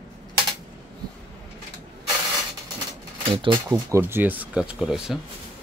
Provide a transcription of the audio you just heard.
এটাও খুব গর্জিয়াস কাজ করা হয়েছে।